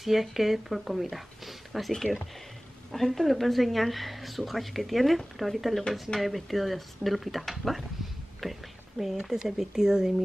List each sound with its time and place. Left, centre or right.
0.0 s speech: centre
9.0 s speech: centre
9.3 s speech: centre